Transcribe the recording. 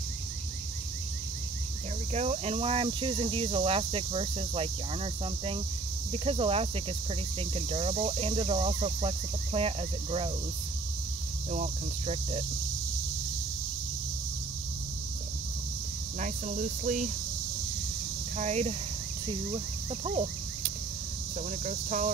There we go. And why I'm choosing to use elastic versus like yarn or something, because elastic is pretty stinking durable, and it'll also flex with the plant as it grows. It won't constrict it. So, nice and loosely tied to the pole. So when it grows taller